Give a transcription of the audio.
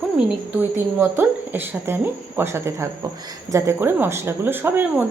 Minute 2-3 মতন এর সাথে আমি কষাতে থাকবো, যাতে করে মশলাগুলো সবের মধ্যে।